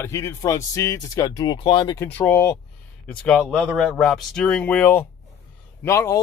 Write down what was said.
Heated front seats. It's got dual climate control. It's got leatherette wrapped steering wheel. Not all